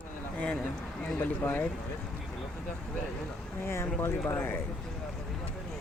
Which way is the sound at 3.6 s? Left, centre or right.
Left.